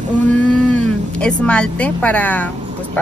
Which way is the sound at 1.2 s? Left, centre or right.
Centre.